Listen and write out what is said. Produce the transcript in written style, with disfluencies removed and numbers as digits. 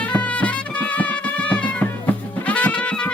(no speech)